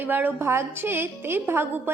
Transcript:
વાળો ભાગ છે તે ભાગ ઉપર.